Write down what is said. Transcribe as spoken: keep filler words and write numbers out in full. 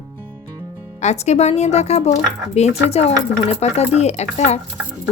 আজকে বানিয়ে দেখাবো বেঁচে যাওয়া ধনেপাতা দিয়ে একটা।